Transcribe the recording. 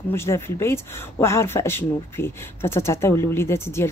موجده في البيت وعارفه اشنو فيه، فتتعطيو للوليدات ديالكم.